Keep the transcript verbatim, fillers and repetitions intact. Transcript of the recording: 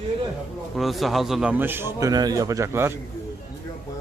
Burası hazırlanmış, döner yapacaklar.